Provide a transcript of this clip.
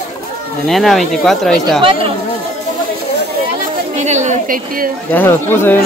De nena 24, ahí está. Miren los caitidos. Ya se los puso de una.